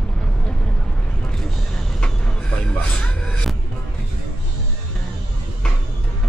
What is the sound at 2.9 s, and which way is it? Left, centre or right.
Music, left.